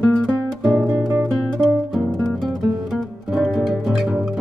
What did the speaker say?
(no speech)